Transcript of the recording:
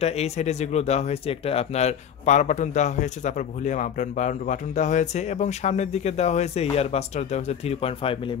এই সাইডে যেগুলো দেওয়া হয়েছে, একটা আপনার পাওয়ার বাটন দেওয়া হয়েছে, তারপর volume up down button দেওয়া হয়েছে এবং সামনের দিকে দেওয়া হয়েছে ইয়ার বাস্টার দেওয়া হয়েছে 3.5 mm।